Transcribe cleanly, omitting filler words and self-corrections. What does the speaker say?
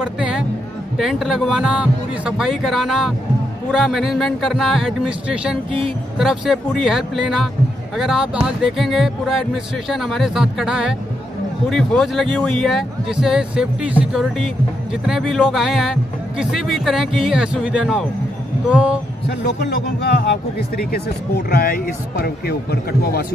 करते हैं, टेंट लगवाना, पूरी सफाई कराना, पूरा मैनेजमेंट करना, एडमिनिस्ट्रेशन की तरफ से पूरी हेल्प लेना। अगर आप आज देखेंगे, पूरा एडमिनिस्ट्रेशन हमारे साथ खड़ा है, पूरी फौज लगी हुई है, जिससे सेफ्टी, सिक्योरिटी, जितने भी लोग आए हैं, किसी भी तरह की असुविधा ना हो। तो सर, लोकल लोगों का आपको किस तरीके से सपोर्ट रहा है इस पर्व के ऊपर, कठुआ वासियों?